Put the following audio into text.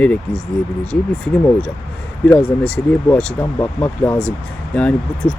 İzleyebileceği bir film olacak. Biraz da meseleye bu açıdan bakmak lazım. Yani bu tür